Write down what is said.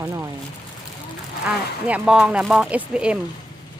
หน่อย อ่ะเนี่ยบองเนี่ยบอง SPM.